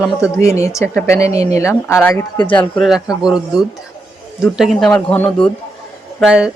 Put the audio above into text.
মতো ধুয়ে নিয়েছি, একটা প্যানে নিয়ে নিলাম। আর আগে থেকে জাল করে রাখা গরুর দুধ, দুধটা কিন্তু আমার ঘন দুধ, প্রায়।